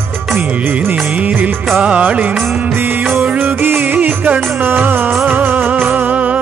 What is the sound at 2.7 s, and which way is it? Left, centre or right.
Music of bollywood, right.